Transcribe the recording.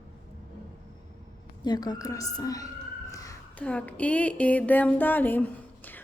Яка краса. Так, і йдемо далі.